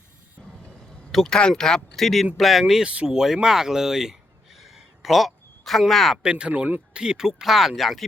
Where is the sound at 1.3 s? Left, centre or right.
Centre.